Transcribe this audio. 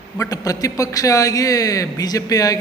But ಪ್ರತಿಪಕ್ಷ ಆಗಿ BJP ಆಗಿ.